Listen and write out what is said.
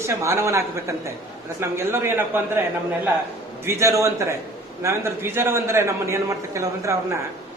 ಮಾನವನಾಗಬೇಕಂತೆ. ಅದಕ್ಕೆ ನಮ್ಗೆಲ್ಲರೂ ಏನಪ್ಪಾ ಅಂದ್ರೆ ನಮ್ಮನ್ನೆಲ್ಲ ದ್ವಿಜರು ಅಂತಾರೆ. ನಾವೆಂದ್ರೆ ದ್ವಿಜರು ಅಂದ್ರೆ ನಮ್ಮನ್ನ ಏನ್ ಮಾಡ್ತಾರೆ ಕೆಲವರು ಅಂದ್ರೆ ಅವ್ರನ್ನ.